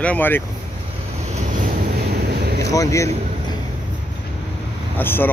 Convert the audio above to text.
السلام عليكم اخوان ديالي. الشروق.